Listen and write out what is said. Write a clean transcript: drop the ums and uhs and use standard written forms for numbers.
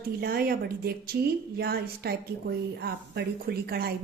पतीला या बड़ी देगची या इस टाइप की कोई आप बड़ी खुली कढ़ाई।